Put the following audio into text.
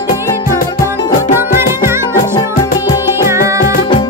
দিল বন্ধু তোমার নাম শুনিয়া।